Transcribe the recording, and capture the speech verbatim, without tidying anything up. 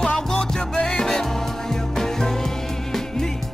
I want you, baby.